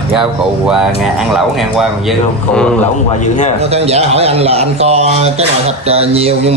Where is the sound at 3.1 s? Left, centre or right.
Centre.